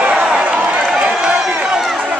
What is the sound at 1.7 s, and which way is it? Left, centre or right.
Run, centre.